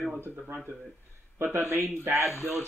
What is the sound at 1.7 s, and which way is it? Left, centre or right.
Speech, right.